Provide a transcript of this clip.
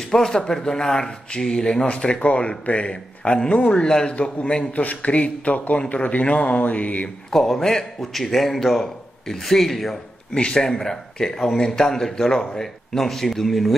Disposto a perdonarci le nostre colpe, annulla il documento scritto contro di noi, come uccidendo il figlio. Mi sembra che aumentando il dolore non si diminuisca.